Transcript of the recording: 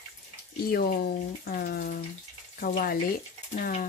Yung kawali na.